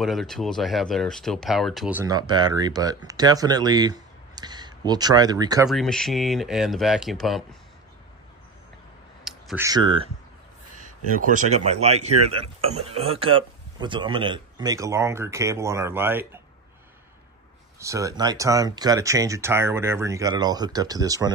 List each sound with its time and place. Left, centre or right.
0.0 s speech: centre
5.7 s speech: centre
9.2 s clicking: centre
9.7 s speech: centre
11.1 s speech: right; by 16.3 s centre
17.7 s speech: centre